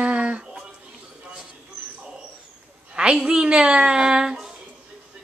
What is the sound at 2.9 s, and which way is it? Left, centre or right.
A woman's voice, centre.